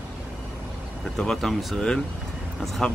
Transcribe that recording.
לטובת עם ישראל. אז חייב.